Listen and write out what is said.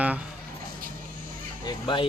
એક બાઈ.